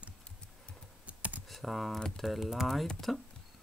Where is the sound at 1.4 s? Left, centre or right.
Centre.